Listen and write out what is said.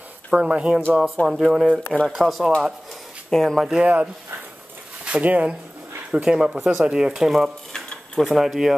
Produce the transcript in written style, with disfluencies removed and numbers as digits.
Burn my hands off while I'm doing it, and I cuss a lot. And my dad, again, who came up with this idea, came up with an idea.